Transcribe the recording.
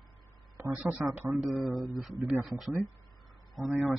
Pour l'instant, c'est en train de bien fonctionner. En ayant